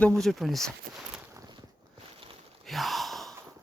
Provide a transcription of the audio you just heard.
넘어질 뻔했어. 이야.